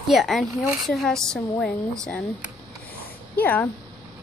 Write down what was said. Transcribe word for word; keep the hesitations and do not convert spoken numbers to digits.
Yeah, and he also has some wings, and yeah.